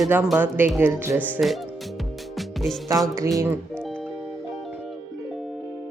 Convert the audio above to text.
இதுதான் birthday girl dress, pista green.